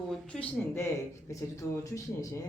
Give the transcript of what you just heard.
출신인데 그 제주도 출신이신.